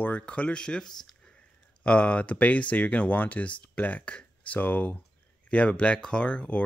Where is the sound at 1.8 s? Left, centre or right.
Left.